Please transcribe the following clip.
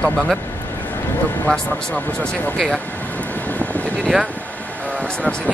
Top banget untuk kelas 150 cc, oke ya. Jadi dia akselerasinya.